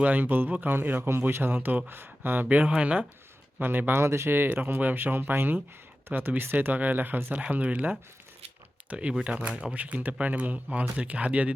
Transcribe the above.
আমি বলবো, কারণ এরকম বই সাধারণত বের হয় না, মানে বাংলাদেশে এরকম বই আমি সেরকম পাইনি। তো এত বিস্তারিত আকারে লেখা হয়েছে আলহামদুলিল্লাহ। তো এই বইটা আপনারা অবশ্যই কিনতে পারেন এবং মানুষদেরকে হাদিয়া দিতে।